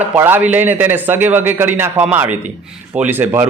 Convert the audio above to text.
પડાવી લઈને તેને સગે વગે કરી નાખવામાં આવી હતી. પોલીસે ભરૂચ.